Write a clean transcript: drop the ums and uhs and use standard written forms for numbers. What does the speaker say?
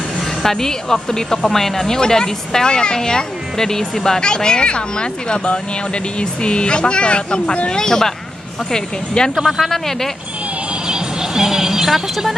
Tadi waktu di toko mainannya udah di setel ya Teh ya. Udah diisi baterai sama si bubble-nya, udah diisi apa ke tempatnya. Coba. Oke. Jangan ke makanan ya, Dek. Nih, ke atas coba.